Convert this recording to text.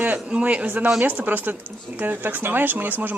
Мы из одного места просто, когда ты так снимаешь, мы не сможем.